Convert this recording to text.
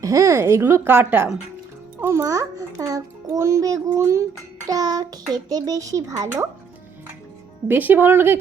হ্যাঁ, এগুলো কাটা। ও মা, কোন বেগুনটা খেতে বেশি ভালো? বেশি ভালো লাগে।